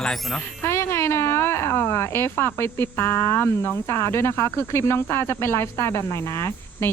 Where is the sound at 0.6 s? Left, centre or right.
Left.